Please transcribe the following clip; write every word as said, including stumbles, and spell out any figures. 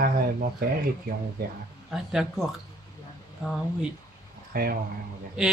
euh, mon père et puis on verra. Ah, d'accord. Ah oui. Après, on, on verra. Et